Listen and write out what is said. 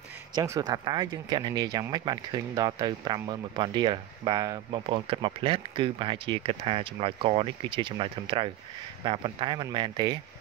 អញ្ចឹងសួរថាតើយើងគណនាយ៉ាងម៉េចបានឃើញដល់ទៅ51,000រៀល? បើបងប្អូនគិតមួយភ្លែត គឺប្រហែលជាគិតថាចម្លើយកនេះគឺជាចម្លើយត្រឹមត្រូវ បាទ ប៉ុន្តែមិនមែនទេ។